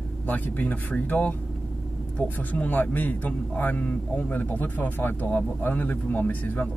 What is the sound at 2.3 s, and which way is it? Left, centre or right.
A man's voice, left.